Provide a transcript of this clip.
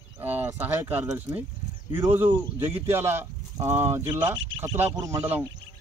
సహాయ కార్యదర్శిని. ఈరోజు జగిత్యాల జిల్లా కథలాపూర్ మండలం